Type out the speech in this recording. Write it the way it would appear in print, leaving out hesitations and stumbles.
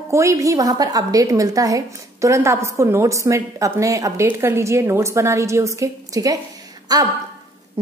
कोई भी वहां पर अपडेट मिलता है तुरंत आप उसको नोट्स में अपने अपडेट कर लीजिए, नोट्स बना लीजिए उसके, ठीक है। अब।